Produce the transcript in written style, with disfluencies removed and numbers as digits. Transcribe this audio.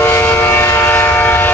(no speech)